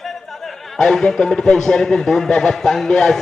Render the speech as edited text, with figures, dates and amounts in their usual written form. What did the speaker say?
आयोजन कमिटीच्या इशाऱ्यातील दोन धावा चांगले.